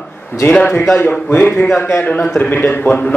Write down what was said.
जिं ला थुइका, यक्व हे थुइका काये धुन, त्रिपिटक ब्वने धुन,